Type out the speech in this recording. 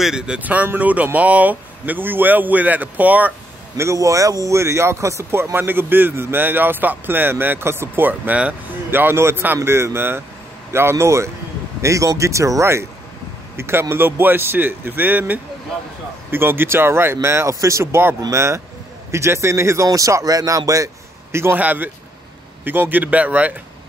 With it. The terminal, the mall, nigga, we wherever with it at the park. Nigga, whatever with it. Y'all come support my nigga business, man. Y'all stop playing, man. Come support, man. Y'all know what time it is, man. Y'all know it. And he gonna get you right. He cut my little boy shit. You feel me? He gonna get y'all right, man. Official barber, man. He just ain't in his own shop right now, but he gonna have it. He gonna get it back right.